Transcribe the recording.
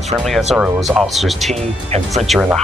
Friendly SROs, Officers T and Fritz are in the